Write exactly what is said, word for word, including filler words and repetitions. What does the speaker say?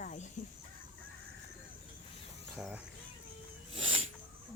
ขา